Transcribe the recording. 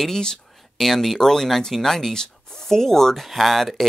80s and the early 1990s, Ford had